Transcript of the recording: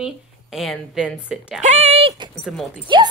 And then sit down. Hank! It's a multi-step.